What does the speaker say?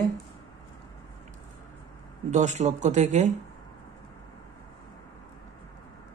10 লক্ষ থেকে।